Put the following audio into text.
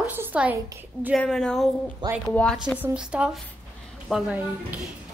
I was just like jamming out, like watching some stuff, but like.